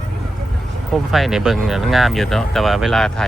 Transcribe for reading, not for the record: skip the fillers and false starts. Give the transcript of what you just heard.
โคมไฟนี่เบิ่งงามอยู่เนาะแต่ว่าเวลาถ่าย